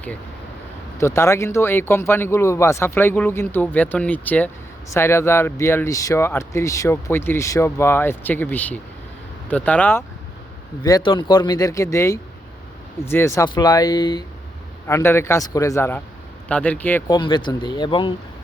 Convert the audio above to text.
তো তারা কিন্তু এই কোম্পানিগুলো বা সাপ্লাইগুলো কিন্তু বেতন নিচ্ছে 4000, 4200, 3800, 3500 বা এর থেকে বেশি। তো তারা বেতন কর্মীদেরকে দেয়, যে সাপ্লাই আন্ডারে কাজ করে যারা, তাদেরকে কম বেতন দেয় এবং।